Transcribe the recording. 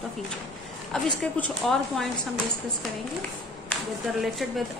का फीचर। अब इसके कुछ और पॉइंट्स हम डिस्कस करेंगे with related with.